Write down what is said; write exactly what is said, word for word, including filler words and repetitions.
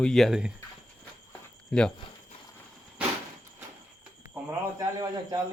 ગયા છે. લ્યો. કમરાળો ચા લેવા જાય, ચા.